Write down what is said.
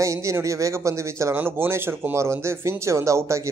இந்தியனுடைய வேகப்பந்து வீச்சாளரான புவனேஸ்வர் குமார் வந்து ஃபின்ச்சை வந்து அவுட் ஆக்கி.